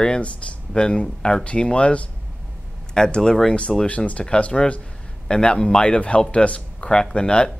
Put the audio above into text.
Than our team was at delivering solutions to customers, and that might have helped us crack the nut.